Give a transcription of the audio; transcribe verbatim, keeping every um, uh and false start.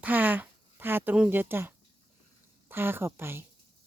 ทา ทาตรงเยอะจ้ะ ทาเข้าไป